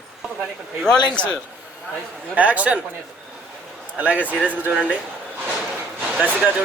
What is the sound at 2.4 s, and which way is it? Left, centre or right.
Speech, right.